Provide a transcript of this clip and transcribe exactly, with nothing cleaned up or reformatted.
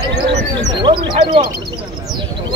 الحلوى.